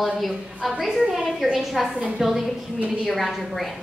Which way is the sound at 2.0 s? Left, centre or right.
Centre.